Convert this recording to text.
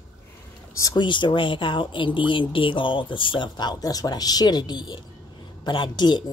Squeeze the rag out and then dig all the stuff out. That's what I should have did, but I didn't.